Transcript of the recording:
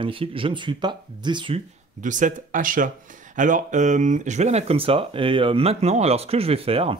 Magnifique, je ne suis pas déçu de cet achat. Alors, je vais la mettre comme ça. Et maintenant, alors ce que je vais faire,